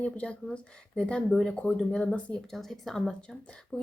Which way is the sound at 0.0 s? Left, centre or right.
Centre.